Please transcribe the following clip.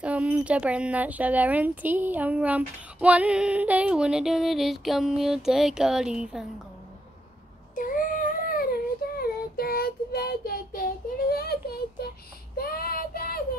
Come to burn that sugar and tea and rum. One day when it is come, you'll take a leave and go.